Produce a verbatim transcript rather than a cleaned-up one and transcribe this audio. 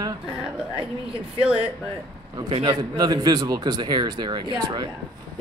I have. I mean, you can feel it, but you can't Okay, nothing, really- nothing visible because the hair is there, I guess, right? yeah, Yeah.